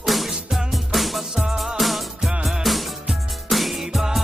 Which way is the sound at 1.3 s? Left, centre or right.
Centre.